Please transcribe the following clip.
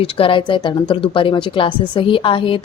करायचं आहे. त्यानंतर दुपारी माझे क्लासेसही आहेत.